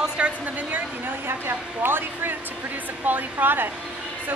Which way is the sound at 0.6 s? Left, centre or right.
Right.